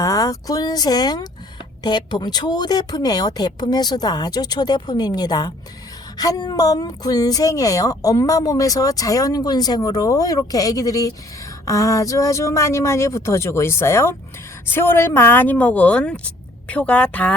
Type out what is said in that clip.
군생 대품 초대품이에요. 대품에서도 아주 초대품입니다. 한 몸 군생이에요. 엄마 몸에서 자연군생으로 이렇게 애기들이 아주 아주 많이 많이 붙어주고 있어요. 세월을 많이 먹은 표가 다.